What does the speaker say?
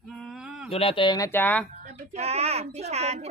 ดูแลตัวเองนะจ๊ะ ค่ะพี่ชาญ